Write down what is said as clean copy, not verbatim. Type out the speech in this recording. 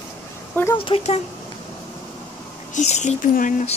We're gonna pretend he's sleeping right now.